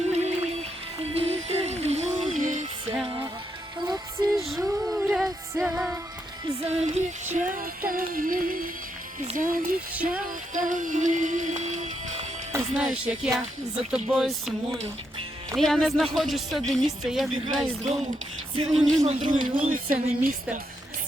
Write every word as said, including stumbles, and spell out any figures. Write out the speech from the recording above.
Вітер дується, хлопці журяться за дівчатами, за дівчатами. Ти знаєш, як я за тобою сумую. Я не знаходжу собі місця, я бігаю з дому. Цілу ніч мандрую, вулицями міста.